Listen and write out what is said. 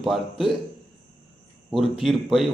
பார்த்து ஒரு தீர்ப்பை.